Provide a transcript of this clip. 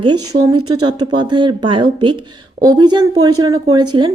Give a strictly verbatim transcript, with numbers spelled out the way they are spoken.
সৌমিত্র চট্টোপাধ্যায়ের বায়োপিক অভিযান পরিচালনা করেছিলেন।